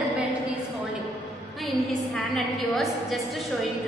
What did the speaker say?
Belt he is holding in his hand and he was just showing to.